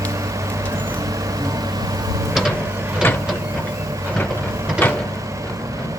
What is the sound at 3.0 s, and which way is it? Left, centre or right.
Vehicle, left.